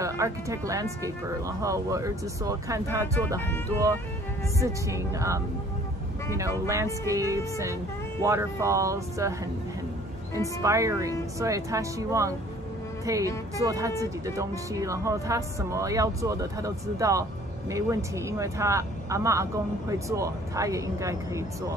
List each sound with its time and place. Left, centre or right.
0.0 s speech: centre
4.6 s speech: centre
6.7 s speech: centre
10.6 s speech: centre